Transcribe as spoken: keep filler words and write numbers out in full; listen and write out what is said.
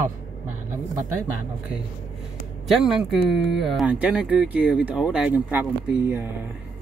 បាទឥឡូវបិទហើយបាទ OK អញ្ចឹងហ្នឹងគឺអញ្ចឹងហ្នឹងគឺជាវីដេអូដែលខ្ញុំប្រាប់អំពី។